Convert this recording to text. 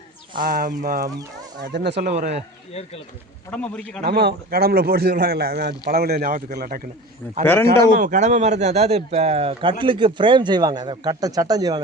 அது என்ன சொல்ல, ஒரு நம்ம கடம்புல போட்டு சொல்லுவாங்கல்ல, அதான் அது பழமொழி ஞாபகத்துக்கு இல்லை டக்குன்னு. கடமை மரத்தை, அதாவது இப்போ கட்டிலுக்கு ஃப்ரேம் செய்வாங்க, அதை கட்டை சட்டம் செய்வாங்க.